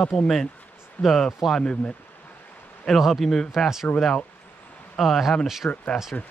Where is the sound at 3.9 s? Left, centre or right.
Left.